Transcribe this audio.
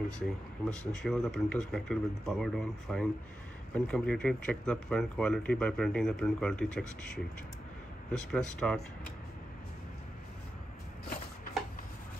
Will see. You must ensure the printer is connected with the power on. Fine. When completed, check the print quality by printing the print quality check sheet. Just press start.